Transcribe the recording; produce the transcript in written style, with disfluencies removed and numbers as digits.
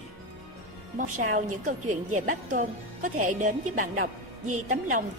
Mong sao những câu chuyện về Bác Tôn có thể đến với bạn đọc vì tấm lòng.